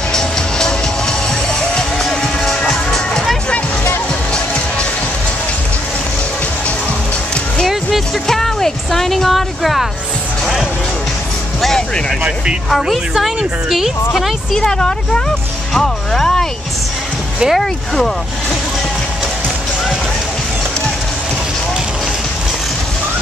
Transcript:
Here's Mr. Cowick signing autographs. Pretty nice. My feet Are we signing skates? Can I see that autograph? All right. Very cool.